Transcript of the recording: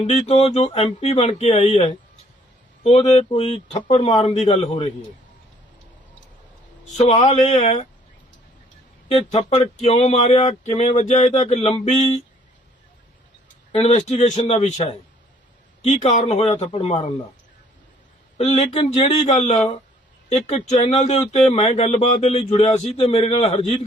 منڈی توں جو ایم پی بن کے آئی ہے، اوہدے کوئی تھپڑ مارن دی گل ہو رہی ہے۔ سوال ایہہ ہے کہ تھپڑ کیوں ماریا، کیویں وجیا، ایہہ تاں اک لمبی انویسٹیگیشن دا وشا ہے، کی کارن ہویا تھپڑ مارن دا۔ لیکن جیہڑی گل اک چینل دے اتے میں گل بات دے لئی جڑیا سی تے میرے نال ہرجیت۔